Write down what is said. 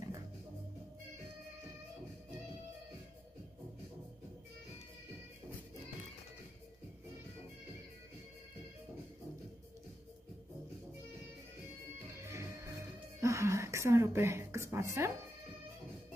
Ահա, 20 րոպե կսպասեմ։